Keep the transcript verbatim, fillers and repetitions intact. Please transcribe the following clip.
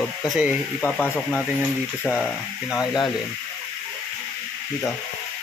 Kasi ipapasok natin yan dito sa pinakailalim. Dito.